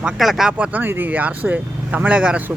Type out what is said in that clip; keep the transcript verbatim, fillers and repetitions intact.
மக்களை காப்பாற்றணும். இது அரசு, தமிழக அரசு.